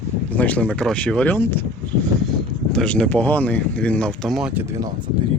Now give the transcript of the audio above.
Знайшли ми кращий варіант. Теж непоганий, він на автоматі, 12 рік.